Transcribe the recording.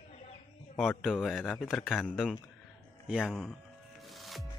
Padha wae, tapi tergantung yang.